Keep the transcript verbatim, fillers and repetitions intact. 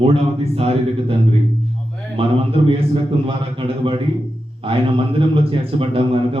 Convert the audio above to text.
మూడవది శారీరక తండ్రి. మనమందరం యేసు రక్తం ద్వారా కడగబడి ఆయన మందిరంలో చేర్చబడ్డాం కనుక.